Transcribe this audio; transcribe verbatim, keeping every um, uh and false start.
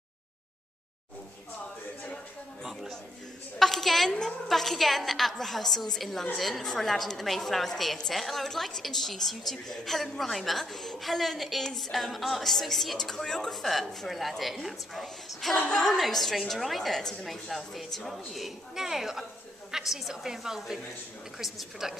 Back again, back again at rehearsals in London for Aladdin at the Mayflower Theatre, and I would like to introduce you to Helen Rymer. Helen is um, our associate choreographer for Aladdin. That's right. Helen, you're no stranger either to the Mayflower Theatre, are you? No, I've actually sort of been involved with the Christmas production.